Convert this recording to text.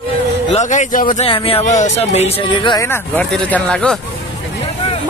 ल गाइज, अब चाहिँ हामी अब सब भइसकेको होइन, घरतिर जान लाग्यो।